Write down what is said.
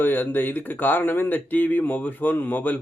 அந்த இதுக்கு காரணமே இந்த TV, mobile phone.